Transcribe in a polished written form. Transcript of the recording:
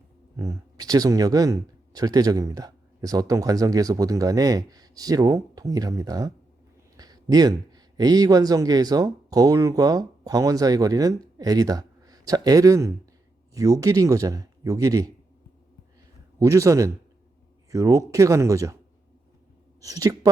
빛의 속력은 절대적입니다. 그래서 어떤 관성계에서 보든 간에 C로 동일합니다. 니은 A 관성계에서 거울과 광원 사이 거리는 L이다. 자, L은 요 길인 거잖아요. 요 길이. 우주선은 요렇게 가는 거죠. 수직.